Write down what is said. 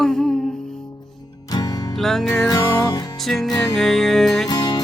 လမ်းငယ်တော့ ချစ်ငယ်ငယ်ရဲ့။